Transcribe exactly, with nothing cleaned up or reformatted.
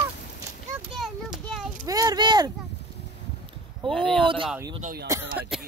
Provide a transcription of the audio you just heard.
Look there, look there. Where, where? Oh, आ गई, बताओ यहाँ तक।